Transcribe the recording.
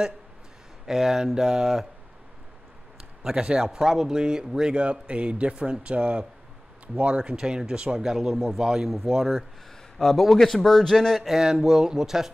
It. And like I say, I'll probably rig up a different water container just so I've got a little more volume of water. But we'll get some birds in it and we'll test.